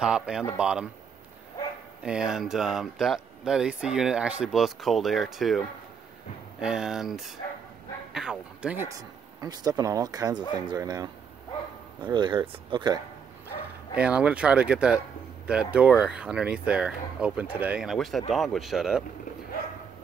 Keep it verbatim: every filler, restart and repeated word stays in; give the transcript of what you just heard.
Top and the bottom. And um, that, that A C unit actually blows cold air too. And ow, dang it. I'm stepping on all kinds of things right now. That really hurts. Okay. And I'm gonna try to get that, that door underneath there open today. And I wish that dog would shut up.